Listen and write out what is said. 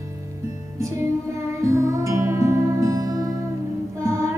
To my home far.